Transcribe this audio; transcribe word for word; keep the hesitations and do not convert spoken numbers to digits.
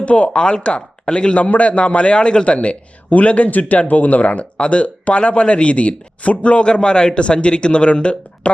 ഇപ്പോൾ ആൾക്കാർ അല്ലെങ്കിൽ നമ്മുടെ ന- മലയാളികൾ തന്നെ ഉലകം ചുറ്റാൻ പോകുന്നവരാണ്. അത് പല പല രീതിയിൽ ഫുഡ് ബ്ലോഗർമാരായിട്ട് സഞ്ചരിക്കുന്നവരുണ്ട്.